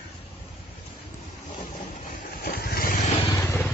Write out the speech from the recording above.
(no speech)